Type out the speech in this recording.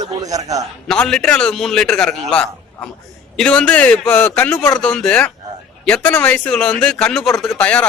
3 கறக்கும். 4 லிட்டர் அல்லது 3 லிட்டர் கறக்குங்களா? ஆமா. இது வந்து இப்போ கண்ணு போடுறது வந்து எத்தனை வயசுல வந்து கண்ணு போடுறதுக்கு தயாரா?